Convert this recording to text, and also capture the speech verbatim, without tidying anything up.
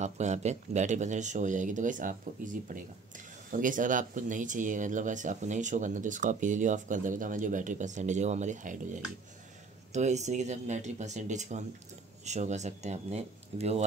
आपको यहाँ पे battery percentage show हो जाएगी। तो गाइस आपको ईजी पड़ेगा। और गाइस अगर आपको नहीं चाहिए, मतलब ऐसे आपको नहीं शो करना, तो इसको आप इजीली ऑफ कर दोगे तो हमारी जो बैटरी परसेंटेज है वो हमारी हाइड हो जाएगी। तो इस तरीके से हम बैटरी परसेंटेज को हम शो कर सकते हैं अपने वीवो।